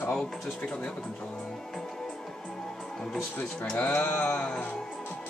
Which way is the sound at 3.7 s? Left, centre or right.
Left.